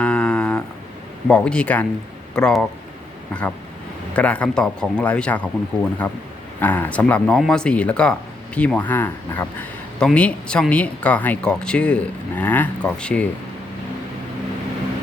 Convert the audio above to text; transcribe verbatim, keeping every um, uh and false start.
บอกวิธีการกรอก นะครับ กระดาษคำตอบของรายวิชาของคุณครูนะครับอ่าสำหรับน้องม สี่ แล้วก็พี่ม ห้า นะครับ ตรงนี้ช่องนี้ก็ให้กรอกชื่อนะกรอกชื่อ